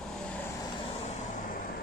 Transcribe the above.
(no speech)